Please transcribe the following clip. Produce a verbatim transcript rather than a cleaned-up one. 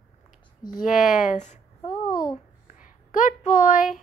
Yes. Oh, good boy.